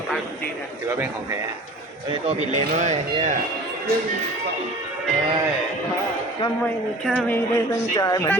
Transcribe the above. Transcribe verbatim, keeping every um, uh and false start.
ถือว่าเป็นของแท้ เฮ้ยตัวผิดเลนด้วยเนี่ย เฮ้ย ก็ไม่แค่ไม่ได้ตั้งใจเหมือน